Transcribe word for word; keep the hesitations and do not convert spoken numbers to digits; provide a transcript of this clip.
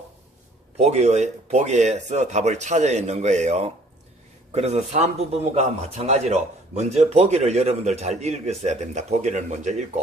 보기, 보기에서 답을 찾아 있는 거예요. 그래서 삼 부분과 마찬가지로 먼저 보기를 여러분들 잘 읽었어야 됩니다. 보기를 먼저 읽고.